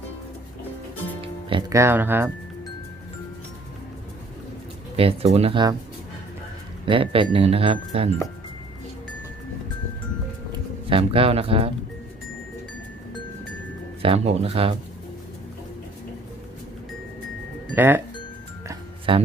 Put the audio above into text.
89นะครับ 80นะครับ และ 81นะครับท่าน 39นะครับ 36นะครับ และ